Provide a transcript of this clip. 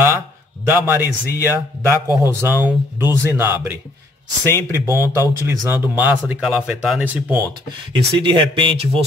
Da maresia, da corrosão, do zinabre. Sempre bom estar utilizando massa de calafetar nesse ponto. E se de repente você